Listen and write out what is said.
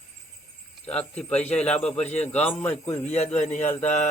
ચાકથી પૈસા લાવવા પડશે. ગામમાં કોઈ વ્યાજવાય નહીં હાલતા.